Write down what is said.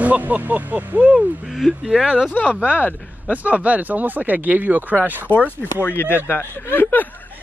Yeah, that's not bad. That's not bad. It's almost like I gave you a crash course before you did that.